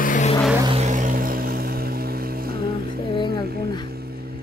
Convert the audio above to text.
Se ven algunas.